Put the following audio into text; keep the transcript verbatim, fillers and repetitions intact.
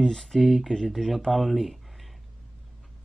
Que j'ai déjà parlé.